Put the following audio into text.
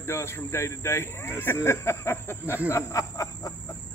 Does from day to day. That's it.